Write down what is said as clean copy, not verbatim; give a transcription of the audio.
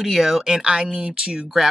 And I need to grab